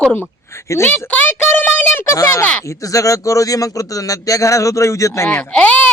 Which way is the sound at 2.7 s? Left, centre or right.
Left.